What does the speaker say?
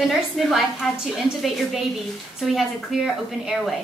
The nurse midwife had to intubate your baby so he has a clear, open airway.